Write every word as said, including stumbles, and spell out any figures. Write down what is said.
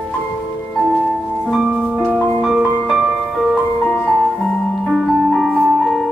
(no speech)